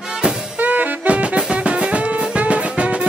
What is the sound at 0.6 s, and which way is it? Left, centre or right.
Music, right.